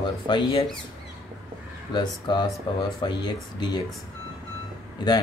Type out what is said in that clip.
5x plus cos power 5x dx. இதான்.